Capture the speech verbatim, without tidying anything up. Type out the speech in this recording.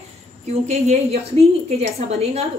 क्योंकि ये यखनी के जैसा बनेगा। तो।